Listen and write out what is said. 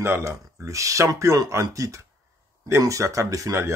Le champion en titre, nde mu siga quart de finale.